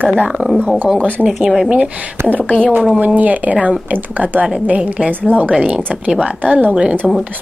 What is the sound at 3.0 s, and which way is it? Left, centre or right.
Speech, right.